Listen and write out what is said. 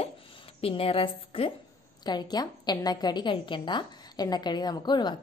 പിന്നെ റസ്ക് കഴിക്കാം. എണ്ണക്കടി കഴിക്കണ്ട, എണ്ണക്കടി നമുക്ക് ഒഴിവാക്കാം.